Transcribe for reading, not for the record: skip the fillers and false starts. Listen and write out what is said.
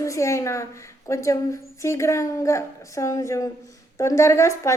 చూసి అయినా కొంచెం శీఘ్రంగా, కొంచెం తొందరగా.